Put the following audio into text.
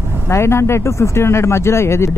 900 to 1500 మధ్యలో ఏది.